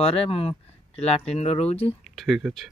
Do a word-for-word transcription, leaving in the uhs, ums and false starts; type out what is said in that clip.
ଘରେ ମୁଁ ଲାଟ୍ରିନ୍ରେ ରହୁଛି। ଠିକ୍ ଅଛି।